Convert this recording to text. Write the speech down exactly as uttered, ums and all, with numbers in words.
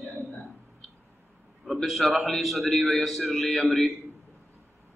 رب اشرح لي صدري ويسر لي أمري.